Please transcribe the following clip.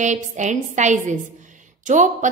Shapes and sizes. જો.